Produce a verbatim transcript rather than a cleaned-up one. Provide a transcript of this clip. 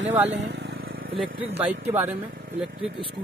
वाले हैं electric bike के बारे में, इलेक्ट्रिक स्कूटर।